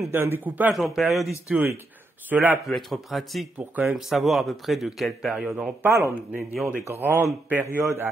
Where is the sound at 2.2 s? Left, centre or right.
Right.